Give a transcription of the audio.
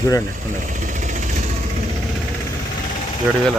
చూడండి ఎట్లున్నాయి. 7,000.